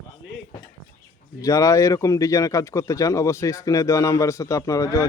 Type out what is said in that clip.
যারা এরকম ডিজাইনের কাজ করতে চান, অবশ্যই স্ক্রিনে দেওয়া নাম্বারের সাথে আপনারা যোগাযোগ।